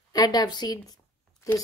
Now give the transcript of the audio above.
And I've seen this.